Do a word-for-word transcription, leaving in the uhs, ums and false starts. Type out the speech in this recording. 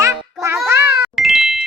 Go go!